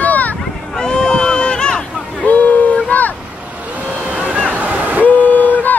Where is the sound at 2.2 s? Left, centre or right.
Left.